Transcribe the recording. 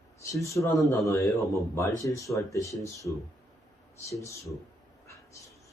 실수라는 단어예요. 뭐 말 실수할 때 실수, 실수, 실수.